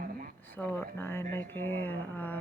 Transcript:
So நான் இன்றைக்கி.